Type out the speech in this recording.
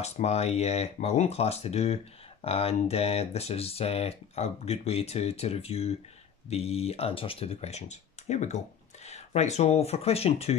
Asked my own class to do, and this is a good way to review the answers to the questions. Here we go. Right, so for question 2